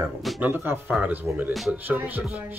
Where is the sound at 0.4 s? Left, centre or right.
Right.